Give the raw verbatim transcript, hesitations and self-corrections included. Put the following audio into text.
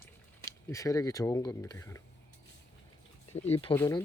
이 세력이 좋은 겁니다. 이거는. 이 포도는.